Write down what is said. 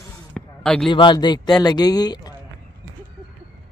अगली बार देखते हैं लगेगी।